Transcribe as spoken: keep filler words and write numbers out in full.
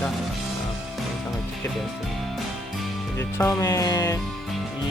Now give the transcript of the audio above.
어, 영상을 찍게 되었습니다. 이제 처음에.